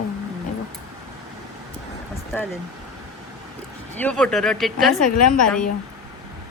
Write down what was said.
हे बघ. मस्त आले. यो फोटो रोटेट कर. सगळ्यां भारी यो.